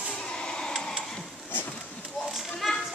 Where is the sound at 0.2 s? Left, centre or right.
Centre.